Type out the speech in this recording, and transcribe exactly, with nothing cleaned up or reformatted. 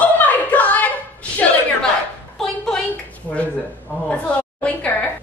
Oh my god! Shut in your butt. Boink boink. What is it? Oh. That's a little blinker.